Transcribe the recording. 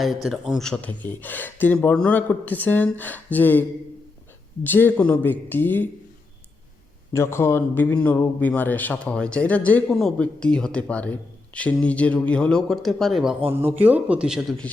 আয়াতের অংশ থেকে তিনি বর্ণনা করতেছেন যে যে কোনো ব্যক্তি যখন বিভিন্ন রোগ বিমারে সাফা হয়ে যায়, এটা যে কোনো ব্যক্তি হতে পারে, সে নিজে রোগী হলেও করতে পারে বা অন্য কেউ প্রতিষেধক।